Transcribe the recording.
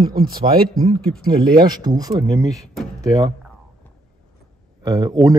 Und zweiten gibt es eine Leerstufe, nämlich der ohne